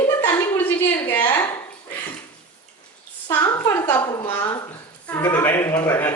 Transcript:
என்ன தண்ணி குடிச்சிட்டே இருக்க? சாப்பாடு சாப்பிடுமா? சிங்கத்தை டைம் பண்றேன்.